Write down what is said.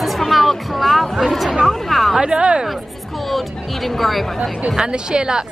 This is from our collab with Townhouse. I know. This is called Eden Grove, I think. And the SheerLuxe